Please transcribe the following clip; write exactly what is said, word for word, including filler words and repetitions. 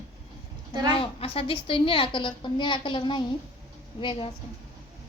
तर हो, असा दिसतोय निळा कलर, पण निळा कलर नाही, वेगळाच आहे.